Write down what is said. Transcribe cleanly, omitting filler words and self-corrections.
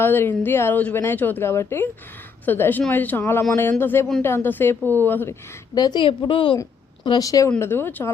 జరిగింది. ఆ రోజు వినాయక చవితి కాబట్టి. సో దర్శనం అయితే చాలా, మనం ఎంతసేపు ఉంటే అంతసేపు అసలు ఇదైతే ఎప్పుడూ రష్ ఉండదు. చాలా.